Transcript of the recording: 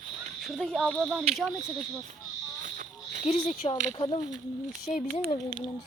Şuradaki abladan rica mı etsek acaba? Geri zekalı kadın şey bizimle mi ilgileniyor?